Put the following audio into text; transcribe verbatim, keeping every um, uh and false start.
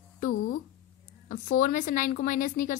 To, four में से nine को माइनस नहीं कर।